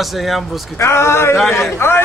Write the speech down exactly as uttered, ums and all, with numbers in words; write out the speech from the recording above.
Se yambos. Ajde,